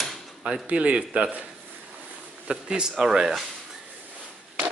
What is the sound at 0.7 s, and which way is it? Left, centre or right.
Speech, right.